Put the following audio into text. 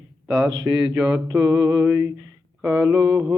তা সে যতই কালো।